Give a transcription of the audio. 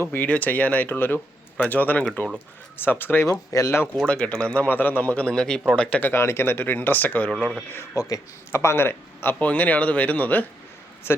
Video ചെയ്യാനായിട്ടുള്ളൊരു പ്രചോദനം കിട്ടുള്ളൂ. സബ്സ്ക്രൈബും എല്ലാം കൂടെ കിട്ടണം, എന്നാൽ മാത്രമേ നമുക്ക് നിങ്ങൾക്ക് ഈ പ്രൊഡക്റ്റൊക്കെ കാണിക്കാനായിട്ടൊരു ഇൻട്രസ്റ്റ് ഒക്കെ വരുള്ളൂ. ഓക്കെ, അപ്പോൾ അങ്ങനെ, അപ്പോൾ ഇങ്ങനെയാണിത് വരുന്നത്.